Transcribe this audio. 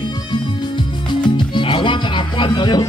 Aguanta la cuarta, viejo.